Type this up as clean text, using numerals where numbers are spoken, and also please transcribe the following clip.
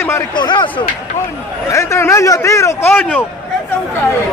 Mariconazo. Entre el medio a tiro, coño.